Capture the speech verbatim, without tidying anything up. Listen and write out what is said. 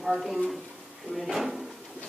Parking Committee.